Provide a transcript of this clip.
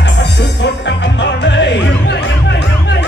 பட்டுக்கோட்டை அம்மானே.